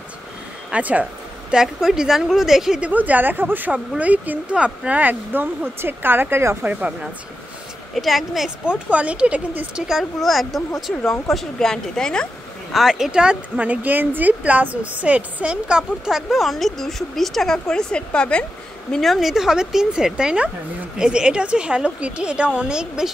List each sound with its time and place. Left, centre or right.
0.7 s speech: centre
1.5 s speech: centre
2.9 s speech: right
7.9 s speech: centre
8.6 s a woman's voice: centre
9.8 s speech: centre
12.7 s a woman's voice: centre